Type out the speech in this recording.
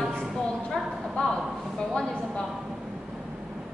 Small chart about. Number one is about.